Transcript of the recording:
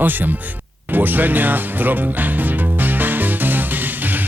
8. Ogłoszenia drobne.